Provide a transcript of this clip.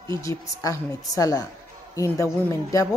Egypt's Ahmed Salah. In the women double,